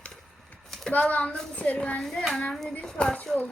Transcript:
Babam da bu serüvende önemli bir parça oldu.